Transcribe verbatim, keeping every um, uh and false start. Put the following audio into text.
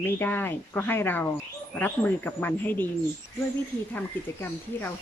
ไม่ได้ ก็ให้เรารับมือกับมันให้ดี ด้วยวิธีทำกิจกรรมที่เรา